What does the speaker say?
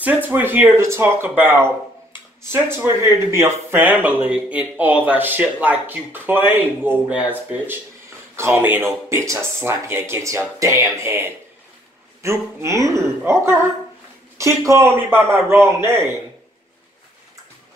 Since we're here to talk about, since we're here to be a family and all that shit like you claim, you old ass bitch. Call me an old bitch, I'll slap you against your damn head. You, okay. Keep calling me by my wrong name.